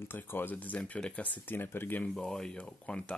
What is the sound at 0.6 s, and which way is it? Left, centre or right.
Speech, left.